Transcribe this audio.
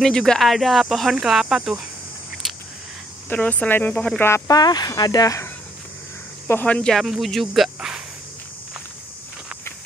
Ini juga ada pohon kelapa tuh. Terus selain pohon kelapa ada pohon jambu juga.